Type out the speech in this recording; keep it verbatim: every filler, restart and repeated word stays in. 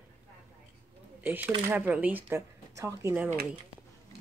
They shouldn't have released the Talking Emily.